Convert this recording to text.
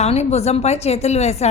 శ్రావణి భుజంపై చేతులు వేశాడు.